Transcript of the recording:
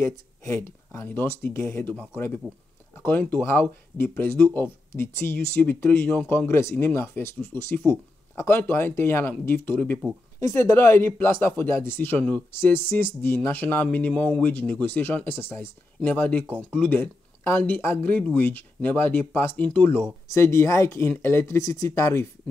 Get head, and e don still get head of my correct people. According to how the president of the TUC, the Trade Union Congress, e name na Festus Osifo. According to how he tell yarn am give tori people, he say they don already plaster for their decision o, say since the national minimum wage negotiation exercise never dey concluded and the agreed wage never dey passed into law, say the hike in electricity tariff.